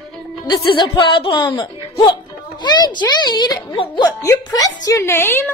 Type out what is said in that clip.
This is a problem. What? Hey, Jade! What? You pressed your name?